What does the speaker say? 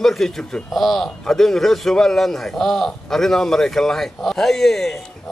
Markay jirto, haddaynu reer Somaliland nahay, arrin aan Maraykan lahayn. Haye.